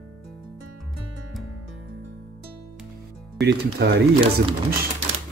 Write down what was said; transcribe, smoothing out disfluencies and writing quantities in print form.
Üretim tarihi yazılmamış.